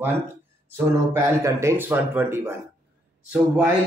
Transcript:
1. So now PAL contains 121. So while